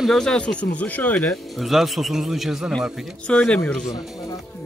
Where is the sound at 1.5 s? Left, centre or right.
Centre.